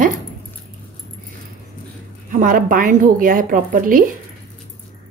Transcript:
हमारा बाइंड हो गया है प्रॉपरली।